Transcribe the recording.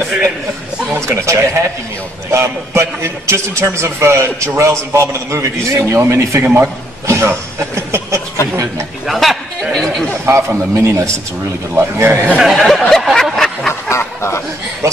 No one's going to check. It's like a Happy Meal thing. But just in terms of Jor-El's involvement in the movie, You seen your minifigure, Mike? No. It's pretty good, man. Apart from the mininess, it's a really good likeness. Yeah.